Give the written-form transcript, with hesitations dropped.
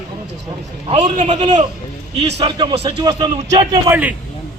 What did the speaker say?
ಅವ್ರನ್ನ ಮೊದಲು ಈ ಸರ್ಕಾರ ಸಚಿವ ಸ್ಥಾನ ಉಚ್ಚಾಟನೆ ಮಾಡಲಿ.